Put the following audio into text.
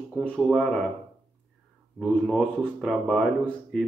Consolará dos nossos trabalhos e